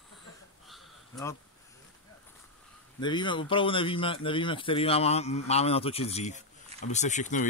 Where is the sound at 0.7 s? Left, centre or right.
Centre.